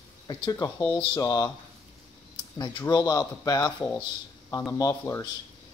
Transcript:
I took a hole saw and I drilled out the baffles on the mufflers.